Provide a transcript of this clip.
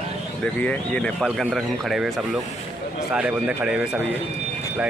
देखिए ये नेपाल के अंदर हम खड़े हुए सब लोग, सारे बंदे खड़े हुए सब ये।